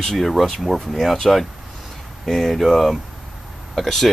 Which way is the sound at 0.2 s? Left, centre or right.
Centre.